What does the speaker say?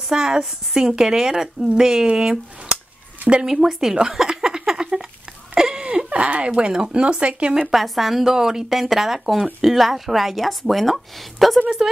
Sin querer del mismo estilo. Ay, bueno, no sé qué me pasando ahorita entrada con las rayas. Bueno, entonces me estuve